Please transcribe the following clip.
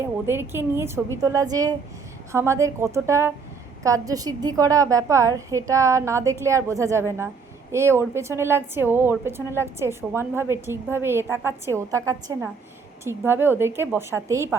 ওদেরকে নিয়ে ছবি তোলা যে আমাদের কতটা কার্যসিদ্ধি করা ব্যাপার, এটা না দেখলে আর বোঝা যাবে না। এ ওর পেছনে লাগছে, ও ওর পেছনে লাগছে, সমানভাবে ঠিকভাবে এ তাকাচ্ছে ও তাকাচ্ছে না, ঠিকভাবে ওদেরকে বসাতেই পারছি।